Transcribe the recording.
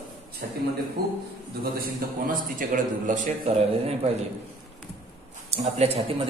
छातीमध्ये खूप दुखत असेल तर कोणाच तिच्याकडे दुर्लक्ष करायला नाही पाहिजे. आपल्या छातीमध्ये.